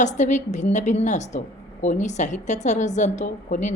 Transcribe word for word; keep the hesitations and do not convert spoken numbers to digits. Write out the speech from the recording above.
वास्तविक भिन्न भिन्न असतो. कोणी साहित्याचा रस जाणतो, कोणी.